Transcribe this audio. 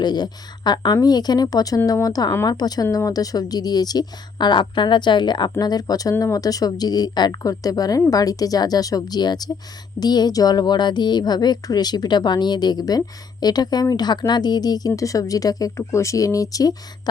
যায়। আর আমি এখানে পছন্দ মতো, আমার পছন্দ মতো সবজি দিয়েছি। আর আপনারা চাইলে আপনাদের পছন্দ মতো সবজি অ্যাড করতে পারেন। বাড়িতে যা যা সবজি আছে দিয়ে জল বড়া দিয়ে এইভাবে একটু রেসিপিটা বানিয়ে দেখবেন। এটাকে আমি ঢাকনা দিয়ে দিয়ে কিন্তু সবজিটাকে একটু কষিয়ে নিচ্ছি।